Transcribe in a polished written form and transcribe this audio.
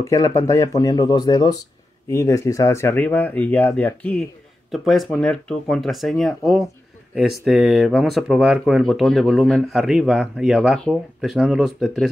Bloquear la pantalla poniendo dos dedos y deslizar hacia arriba, y ya de aquí tú puedes poner tu contraseña o vamos a probar con el botón de volumen arriba y abajo, presionándolos de 3.